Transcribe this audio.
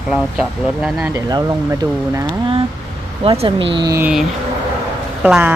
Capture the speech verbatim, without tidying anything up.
เราจอดรถแล้วนะ เดี๋ยวเราลงมาดูนะ ว่าจะมี ปลา